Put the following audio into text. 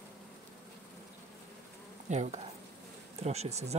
Evo ga, troše se.